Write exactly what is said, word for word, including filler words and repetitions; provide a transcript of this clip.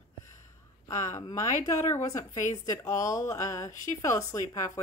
Uh, my daughter wasn't fazed at all. Uh, she fell asleep halfway.